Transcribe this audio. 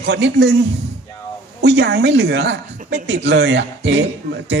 ขอนิดนึง อุ้ยยางไม่เหลือ ไม่ติดเลยอ่ะเจ๊ เจ๊